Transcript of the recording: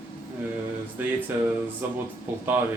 Здається, завод в Полтаві.